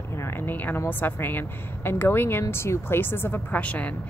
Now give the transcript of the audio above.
Ending animal suffering and going into places of oppression.